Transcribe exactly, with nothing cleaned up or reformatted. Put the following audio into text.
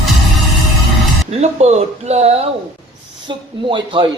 ระเบิดแล้วศึกมวยไทย